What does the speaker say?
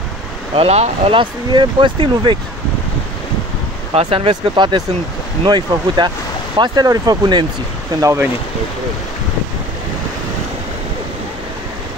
Ăla e pe stilul vechi. Astea nu vezi că toate sunt noi făcute. Pe astea le-au făcut nemții când au venit.